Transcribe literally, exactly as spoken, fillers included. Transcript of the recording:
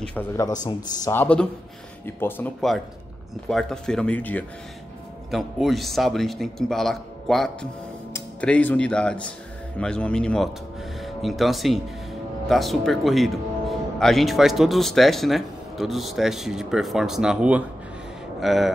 Gente faz a gravação de sábado e posta no quarto, em quarta-feira, ao meio-dia. Então hoje, sábado, a gente tem que embalar quatro, três unidades, mais uma mini moto. Então assim, tá super corrido. A gente faz todos os testes, né? Todos os testes de performance na rua. É,